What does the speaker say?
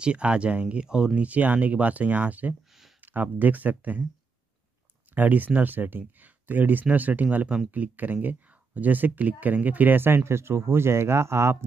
नीचे आ जाएंगे और नीचे आने के बाद से यहाँ से आप देख सकते हैं एडिशनल सेटिंग। तो एडिशनल सेटिंग वाले पर हम क्लिक करेंगे और जैसे क्लिक करेंगे फिर ऐसा इंटरफेस शो हो जाएगा। आप।